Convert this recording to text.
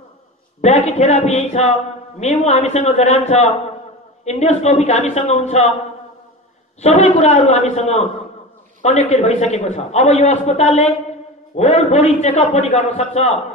ब्राकीथेरापी यहीँ छ, मेमो हामीसँग जडान छ, इन्डोस्कोपिक हामीसँग हुन्छ, सबै कुराहरू हामीसँग कनेक्टेड भइसकेको छ। अब यो अस्पतालले whole body checkup पनि गर्न सक्छ।